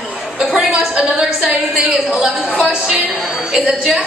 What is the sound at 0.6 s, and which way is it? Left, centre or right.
Speech, right.